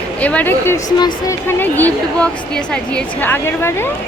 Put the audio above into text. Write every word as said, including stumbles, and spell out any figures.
এবারে ক্রিসমাসে এখানে gift box দিয়ে সাজিয়েছে, আগের বারে।